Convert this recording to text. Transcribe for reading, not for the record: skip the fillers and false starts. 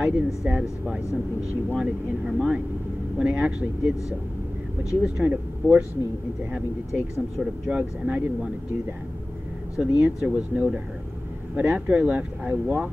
I didn't satisfy something she wanted in her mind when I actually did so. But she was trying to force me into having to take some sort of drugs, and I didn't want to do that. So the answer was no to her. But after I left, I walked.